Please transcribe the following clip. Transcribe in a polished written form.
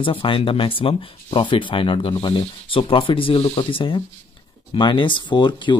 Find the maximum profit find out गर्नुपर्ने हो। So profit is equal to कति छ यहाँ? -4Q।